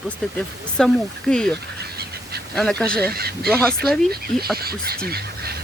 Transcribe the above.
Пустити саму в Київ. Вона каже: "Благослови и отпусти".